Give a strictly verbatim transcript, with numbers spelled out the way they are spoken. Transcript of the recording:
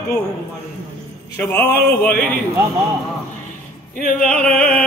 સભાવાળો ભાઈ, એ દાડે.